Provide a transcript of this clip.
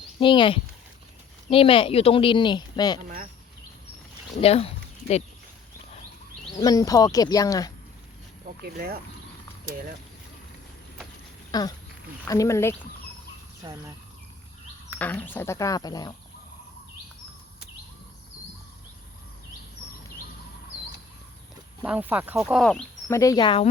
นี่ไง นี่แม่ อยู่ตรงดินนี่แม่ เอามา เดี๋ยว เด็ด มันพอเก็บยังอะ พอเก็บแล้ว แก่แล้ว อ่ะ อันนี้มันเล็ก ใส่มา อ่ะ ใส่ตะกร้าไปแล้ว บางฝักเขาก็ไม่ได้ยาว